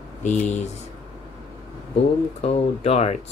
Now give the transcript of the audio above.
These Boomco darts.